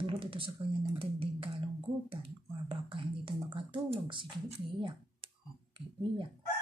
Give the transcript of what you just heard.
Dulot ito sa kanya ng matinding kalungkutan or baka hindi ito makatulog, sige iyak. Okay, iyak.